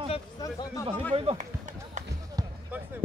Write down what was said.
Идва, идва, идва.